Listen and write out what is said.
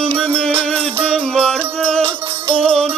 Ümidim vardı onu.